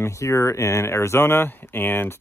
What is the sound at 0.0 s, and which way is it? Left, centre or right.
Speech, left.